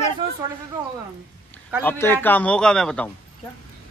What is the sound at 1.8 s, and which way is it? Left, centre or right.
Speech, centre.